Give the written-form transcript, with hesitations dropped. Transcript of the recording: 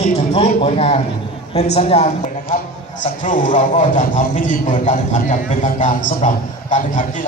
จุดพลุเปิดงานเป็นสัญญาณนะครับ สักครู่เราก็จะทำพิธีเปิดการแข่งขันอย่างเป็นทางการสำหรับการแข่งขันกีฬา